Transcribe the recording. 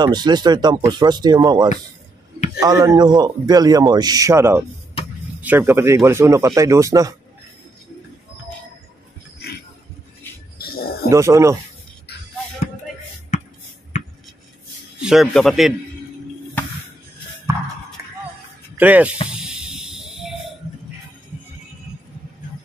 Lester Tampos, Rusty Humawas, Alan Yoho, Villamor, shout out. Serve kapatid, iguales 1, patay, dos na. 2-1. Serve kapatid. 3.